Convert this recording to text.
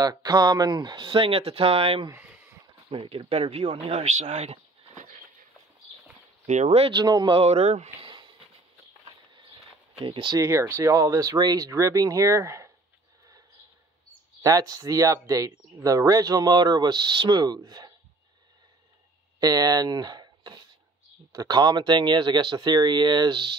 A common thing at the time. Let me get a better view on the other side. The original motor, you can see here, see all this raised ribbing here? That's the update. The original motor was smooth. And the common thing is, I guess the theory is,